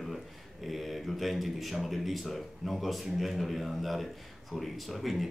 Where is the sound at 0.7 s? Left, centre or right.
Centre.